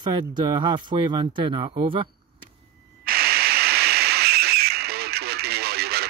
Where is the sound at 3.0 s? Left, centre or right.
Right.